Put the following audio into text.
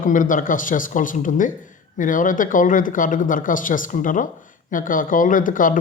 మీరు దరఖాస్తు చేసుకోవాల్సి ఉంటుంది. మీరు ఎవరైతే కౌలు రైతు కార్డుకు దరఖాస్తు చేసుకుంటారో మీ యొక్క కౌలు రైతు కార్డు.